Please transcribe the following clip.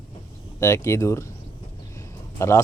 এক ইঁদুর।